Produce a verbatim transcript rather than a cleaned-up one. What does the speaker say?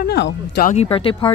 Don't know. Doggy birthday party.